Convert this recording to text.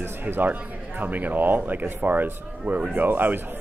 His arc coming at all, like as far as where it would go. I was